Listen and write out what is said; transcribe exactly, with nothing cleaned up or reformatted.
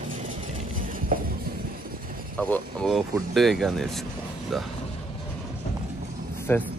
അപ്പോൾ നമുക്ക് ഫുഡ് കഴിക്കാമെന്ന് വിചാരിച്ചു. ഇതാ.